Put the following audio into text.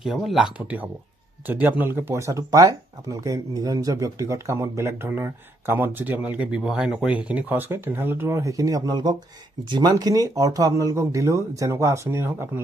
কি হ'ব? লাখপতি হ'ব। যদি আপোনালোকে পইচাটো পায়, আপোনালোকে নিজৰ নিজৰ ব্যক্তিগত কামত, বেলেগ ধৰণৰ কামত যদি আপোনালোকে ব্যৱসায় নকৰি সেইখিনি খৰচ কৰে, তেনেহ'লেতো আৰু সেইখিনি আপোনালোকক যিমানখিনি অৰ্থ আপোনালোকক দিলেও, যেনেকুৱা আঁচনি নহওক, আপোনালোকে।